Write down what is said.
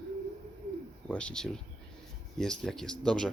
Właściciel jest jak jest. Dobrze.